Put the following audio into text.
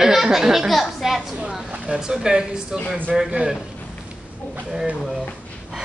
Got the hiccups, that's why. That's okay. He's still doing very good. Very well.